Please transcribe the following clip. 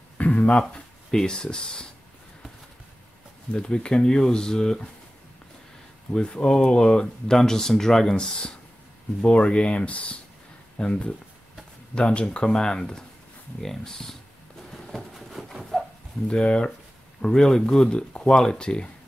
Map pieces that we can use with all Dungeons and Dragons board games and Dungeon Command games. They're really good quality.